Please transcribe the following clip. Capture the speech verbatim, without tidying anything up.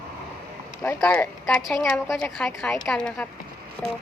มันก็การใช้งานมันก็จะคล้ายๆกันนะครับ